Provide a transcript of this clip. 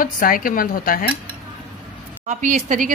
जायकेमंद होता है। आप ये इस तरीके।